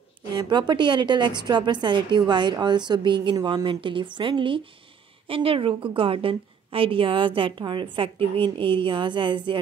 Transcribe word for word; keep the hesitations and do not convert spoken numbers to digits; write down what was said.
uh, property a little extra personality while also being environmentally friendly. And the rock garden ideas that are effective in areas as they.